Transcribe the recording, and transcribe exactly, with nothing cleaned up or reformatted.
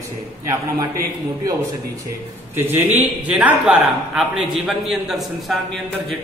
છે. એ આપણા માટે એક મોટી ઔષધિ છે કે જેની જેના દ્વારા આપણે જીવનની અંદર, સંસારની અંદર.